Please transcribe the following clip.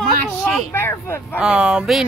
My shit. Barefoot. Oh, be